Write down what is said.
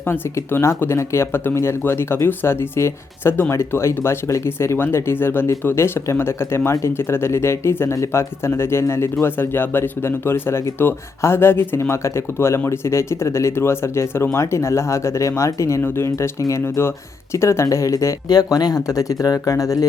Response ಸಿಕ್ಕಿತ್ತು. 4 ದಿನಕ್ಕೆ 70 ಮಿಲಿಯನ್ಗೂ ಅಧಿಕ ವ್ಯೂಸ್ ಸಾಧಿಸಿ ಸದ್ದು ಮಾಡಿತ್ತು. ಐದು ಭಾಷೆಗಳಿಗೆ ಸೇರಿ ಒಂದೇ ಟೀಸರ್ ಬಂದಿತ್ತು. ದೇಶಪ್ರೇಮದ ಕತೆ ಮಾರ್ಟಿನ್ ಚಿತ್ರದಲ್ಲಿದೆ. ಟೀಸರ್ನಲ್ಲಿ ಪಾಕಿಸ್ತಾನದ ಜೈಲಿನಲ್ಲಿ ಧ್ರುವ ಸರ್ಜಾ ಅಬ್ಬರಿಸುವುದನ್ನು ತೋರಿಸಲಾಗಿತ್ತು. ಹಾಗಾಗಿ ಸಿನಿಮಾ ಕತೆ ಕುತೂಹಲ ಮೂಡಿಸಿದೆ. ಚಿತ್ರದಲ್ಲಿ ಧ್ರುವ ಸರ್ಜಾ ಹೆಸರು ಮಾರ್ಟಿನ್ ಅಲ್ಲ, ಹಾಗಾದರೆ ಮಾರ್ಟಿನ್ ಎನ್ನುವುದು ಇಂಟ್ರೆಸ್ಟಿಂಗ್ ಎನ್ನುವುದು ಚಿತ್ರತಂಡ ಹೇಳಿದೆ. ಸದ್ಯ ಕೊನೆ ಹಂತದ ಚಿತ್ರೀಕರಣದಲ್ಲಿ.